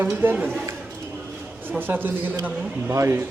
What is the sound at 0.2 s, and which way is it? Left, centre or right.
Speech, right.